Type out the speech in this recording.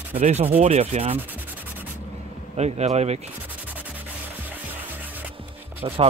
Men det er så hurtigt at fjerne. Det er allerede væk. Så tager